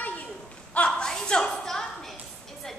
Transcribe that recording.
You? Ah, so. By this darkness is a